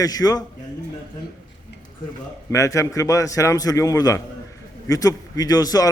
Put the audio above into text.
Yaşıyor? Geldim Meltem Kırba. Meltem Kırba selam söylüyorum buradan. YouTube videosu.